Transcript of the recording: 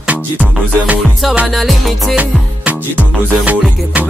Jitunuze muli. Toba na limiti. Jitunuze muli.